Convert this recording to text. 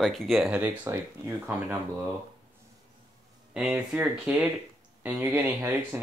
Like you get headaches, like you comment down below. And if you're a kid and you're getting headaches and